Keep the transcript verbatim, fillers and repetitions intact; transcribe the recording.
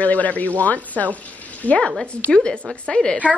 Really whatever you want. So yeah, let's do this. I'm excited. Her